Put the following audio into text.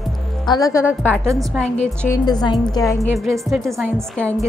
अलग अलग पैटर्न्स में आएंगे, चेन डिज़ाइन के आएंगे, ब्रेसलेट डिज़ाइंस के आएंगे।